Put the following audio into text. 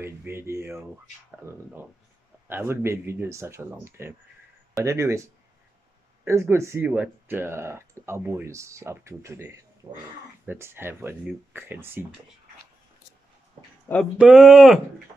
Video. I don't know. I haven't made videos in such a long time. But anyways, let's go see what Abu is up to today. Well, let's have a look and see. Abba!